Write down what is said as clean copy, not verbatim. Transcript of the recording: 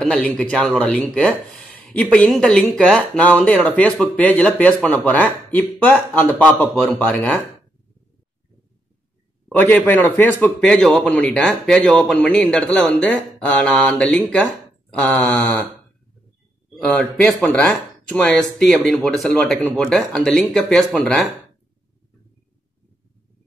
தான் லிங்க், சேனலோட லிங்க்கு. இப்போ இந்த லிங்கை நான் வந்து என்னோட ஃபேஸ்புக் பேஜில் பேஸ்ட் பண்ண போகிறேன். இப்போ அந்த பாப்பப் வரும் பாருங்க. ஓகே, இப்போ என்னோட ஃபேஸ்புக் பேஜை ஓப்பன் பண்ணிட்டேன். பேஜை ஓப்பன் பண்ணி இந்த இடத்துல வந்து நான் அந்த லிங்கை பேஸ்ட் பண்ணுறேன். சும்மா ST அப்படின்னு போட்டு செல்வா டெக்னு போட்டு அந்த லிங்கை பேஸ்ட் பண்ணுறேன்.